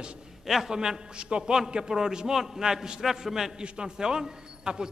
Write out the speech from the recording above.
Έχουμε σκοπόν και προορισμόν να επιστρέψουμε εις τον Θεόν από.